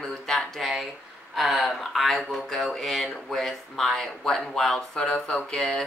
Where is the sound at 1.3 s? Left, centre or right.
Centre.